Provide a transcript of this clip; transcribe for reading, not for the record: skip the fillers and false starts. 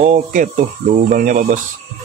Oke tuh lubangnya Pak Bos.